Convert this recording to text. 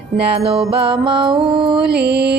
Dnyanoba Mauli.